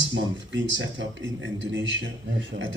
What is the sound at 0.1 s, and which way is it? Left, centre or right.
Speech, right.